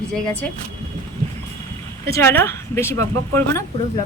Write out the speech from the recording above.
ভিজে গেছে। তো চলো বেশি বকবক করবো না, পুরো।